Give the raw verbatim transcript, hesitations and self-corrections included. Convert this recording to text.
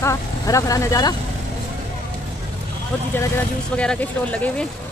हरा भरा नज़ारा और जी जगह जगह जूस वगैरह के स्टॉल लगे हुए।